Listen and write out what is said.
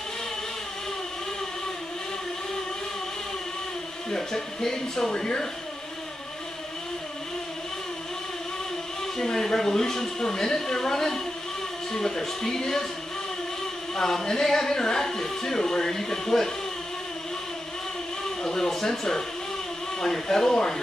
You know, check the cadence over here. See how many revolutions per minute they're running. See what their speed is. And they have interactive too, where you can put a little sensor on your pedal or on your